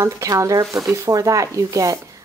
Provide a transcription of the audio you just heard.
Month calendar, but before that you get